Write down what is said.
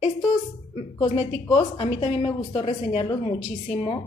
Estos cosméticos a mí también me gustó reseñarlos muchísimo.